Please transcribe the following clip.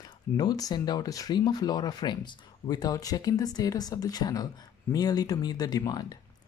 Nodes send out a stream of LoRa frames without checking the status of the channel merely to meet the demand.